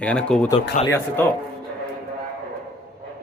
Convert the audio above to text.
এখানে কবুতর খালি আছে তো।